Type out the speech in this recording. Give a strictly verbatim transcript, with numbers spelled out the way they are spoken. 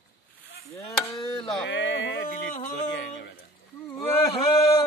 ए ल। ए डिलिट गरिदिइहाल्यो एउटा त।